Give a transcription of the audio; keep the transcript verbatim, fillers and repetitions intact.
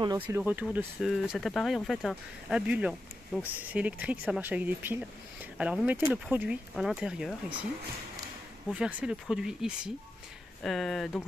On a aussi le retour de ce, cet appareil en fait, un, à bulles. Donc c'est électrique, ça marche avec des piles. Alors vous mettez le produit à l'intérieur ici. Vous versez le produit ici. Euh, donc.